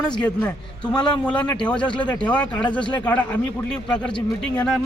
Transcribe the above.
घेत नाही. तुम्हाला मुलांना ठेवायचं असलं तर ठेवा, काढायचं असलं काढा. आम्ही कुठली प्रकारची मिटिंग घेणार.